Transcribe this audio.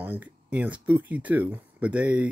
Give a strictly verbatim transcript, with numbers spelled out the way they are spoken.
And spooky too, but they.